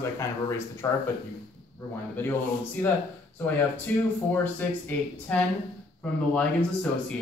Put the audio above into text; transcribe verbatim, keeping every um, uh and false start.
I kind of erased the chart, but you can rewind the video a little to see that. So I have two, four, six, eight, ten from the ligands associated.